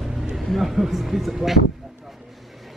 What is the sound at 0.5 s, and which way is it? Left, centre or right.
Speech, centre.